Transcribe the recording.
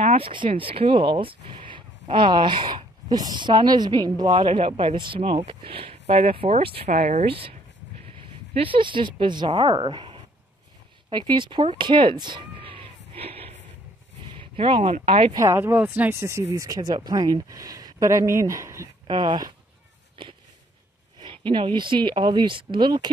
Masks in schools. The sun is being blotted out by the smoke, by the forest fires. This is just bizarre. Like, these poor kids. They're all on iPads. Well, it's nice to see these kids out playing. But I mean, you know, you see all these little kids.